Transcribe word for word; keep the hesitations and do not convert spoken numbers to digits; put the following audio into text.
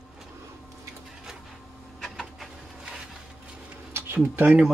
Some dynamite.